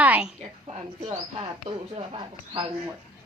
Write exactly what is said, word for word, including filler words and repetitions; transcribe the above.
แกพังเสื้อผ้าตู้เสื้อผ้าก็พังหมด